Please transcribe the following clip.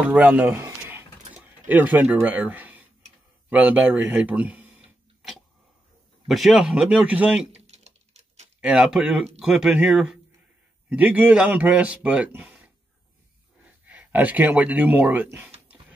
Around the inner fender right here, around the battery apron. But yeah, let me know what you think. And I put a clip in here. You did good, I'm impressed, but I just can't wait to do more of it.